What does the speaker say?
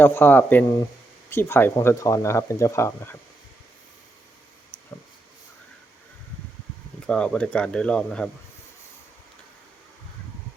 จ้าภาพเป็นพี่ไผ่พงศธรนะครับ เป็นเจ้าภาพนะครับ นี่ก็บรรยากาศโดยรอบนะครับ